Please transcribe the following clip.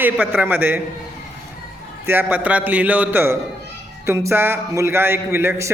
पत्रामध्ये, त्या पत्रात लिहिलं होतं, तुमचा मुलगा एक विलक्षण.